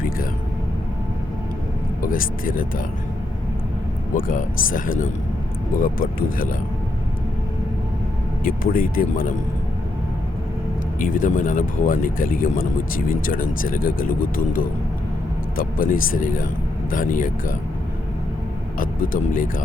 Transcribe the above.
ఓపిక, ఒక స్థిరత, ఒక సహనం, ఒక పట్టుదల. ఎప్పుడైతే మనం ఈ విధమైన అనుభవాన్ని కలిగి మనము జీవించడం జరగగలుగుతుందో, తప్పనిసరిగా దాని యొక్క అద్భుతం లేక.